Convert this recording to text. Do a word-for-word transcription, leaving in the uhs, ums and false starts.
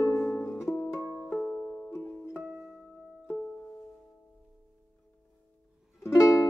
(no speech)